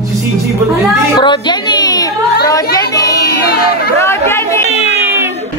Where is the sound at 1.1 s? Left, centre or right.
Centre.